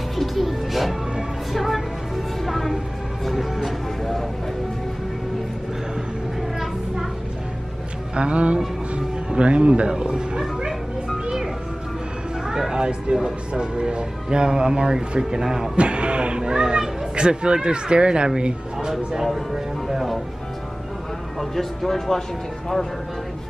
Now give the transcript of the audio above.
Graham Bell. Their eyes do look so real. Yeah, I'm already freaking out. Oh man. Because I feel like they're staring at me. Alexander Graham Bell. Oh, just George Washington Carver.